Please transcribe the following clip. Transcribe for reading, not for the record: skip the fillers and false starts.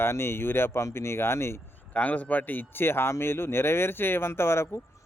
కానీ యూరియా పంపిణీ కానీ కాంగ్రెస్ పార్టీ ఇచ్చే హామీలు నెరవేర్చేంత వరకు.